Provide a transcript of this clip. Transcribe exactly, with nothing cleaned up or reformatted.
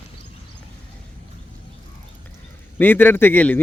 നീ ഇത്തിരി അടുത്തേക്ക് അല്ലേ?